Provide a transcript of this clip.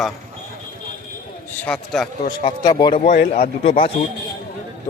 সাতটা, তো সাতটা বড় বয়েল আর দুটো বাছুর। তো।